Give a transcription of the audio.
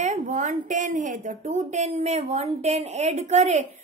110 है, तो 210 में 110 ऐड करें।